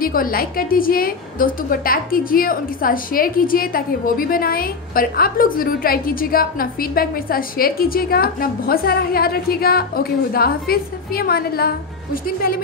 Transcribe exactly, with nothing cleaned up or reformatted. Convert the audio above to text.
को लाइक कर दीजिए, दोस्तों को टैग कीजिए, उनके साथ शेयर कीजिए ताकि वो भी बनाएं। पर आप लोग ज़रूर ट्राई कीजिएगा, अपना फीडबैक मेरे साथ शेयर कीजिएगा। अपना बहुत सारा ख्याल रखिएगा। ओके, खुदा हाफिज़, फ़ी अमान अल्लाह। कुछ दिन पहले।